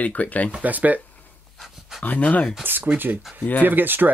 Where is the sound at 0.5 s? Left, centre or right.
Right.